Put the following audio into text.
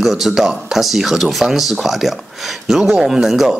够知道它是以何种方式垮掉。如果我们能够。